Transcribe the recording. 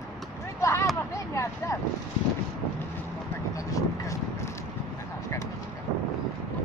Mind a hármat én nyertem!